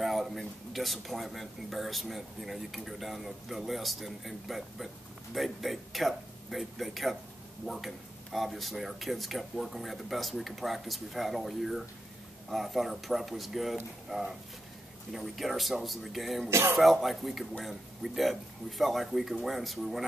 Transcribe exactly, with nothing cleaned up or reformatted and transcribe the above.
Out. I mean, disappointment, embarrassment. You know, you can go down the, the list, and, and but but they they kept they they kept working. Obviously, our kids kept working. We had the best week of practice we've had all year. Uh, I thought our prep was good. Uh, you know, we get ourselves to the game. We felt like we could win. We did. We felt like we could win, so we went